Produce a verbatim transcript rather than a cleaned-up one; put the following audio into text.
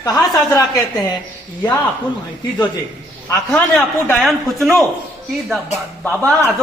कहा साजरा कहते हैं, या आपण माहिती जोजे. आखाने आपू डायन पूछनो की बाबा.